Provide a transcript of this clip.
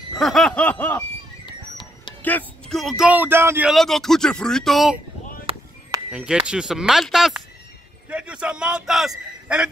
Go down to your local Cuchifrito. And get you some maltas. Get you some maltas. And if